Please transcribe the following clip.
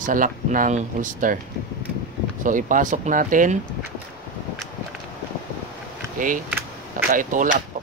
Sa lock ng holster. So ipasok natin. Okay, saka itulak.